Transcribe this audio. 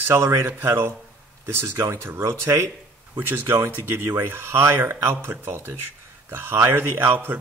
Accelerator pedal, this is going to rotate, which is going to give you a higher output voltage. The higher the output